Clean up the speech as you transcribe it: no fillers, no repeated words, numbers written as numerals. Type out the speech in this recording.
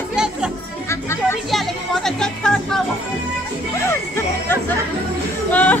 चोरी किया लेकिन बहुत अच्छा था वो।